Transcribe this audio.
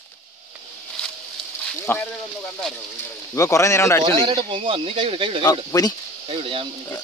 ഇവ കുറേ നേരം കൊണ്ട് അടിച്ചോണ്ടിരിക്കും. പൊനി.